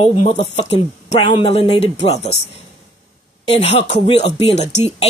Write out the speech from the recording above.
Motherfucking brown melanated brothers in her career of being a DA.